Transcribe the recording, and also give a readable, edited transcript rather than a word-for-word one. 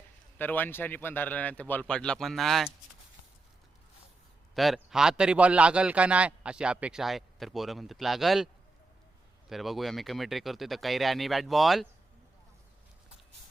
तर वंशानी पण धरला नाही, ते बॉल पडला पण नाही. तर हा तरी बॉल लागल का नाही अशी अपेक्षा आहे. तर पोरं म्हणतात लागल. तर बघूया, मी कमेंट्री करतोय. तर कैऱ्या आणि बॅट बॉल.